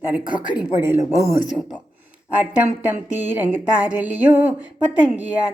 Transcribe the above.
ત્યારે ખખડી પડેલો, બહુ હસો તો. આ ટમટમતી રંગ તારલિયો પતંગિયા.